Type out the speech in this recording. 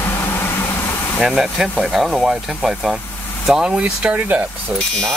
And that template. I don't know why the template's on. It's on when you start it up, so it's not